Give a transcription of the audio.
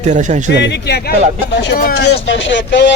1380 झाले. चला, 925, 951.